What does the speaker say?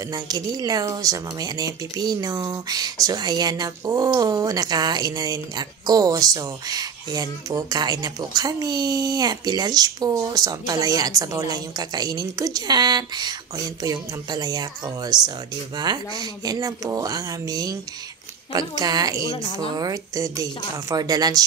Ng kinilaw. So, mamaya na yung pipino. So, ayan na po. Nakain na rin ako. So, ayan po. Kain na po kami. Happy lunch po. So, ampalaya at sabaw lang yung kakainin ko dyan. O, yan po yung ampalaya ko. So, di ba? Yan lang po ang aming pagkain for today. For the lunch.